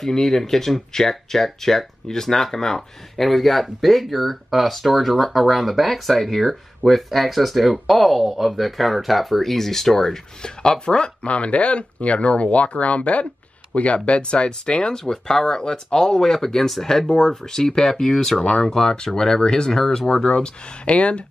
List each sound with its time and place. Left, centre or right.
0.0 s speech: centre
11.2 s speech: left